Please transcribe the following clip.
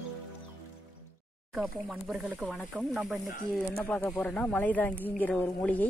காப்போம் அன்பர்களுக்கு வணக்கம். நம்ம இன்னைக்கு என்ன பார்க்க போறோம்னா, மலைதாங்கிங்கிற ஒரு மூலிகை.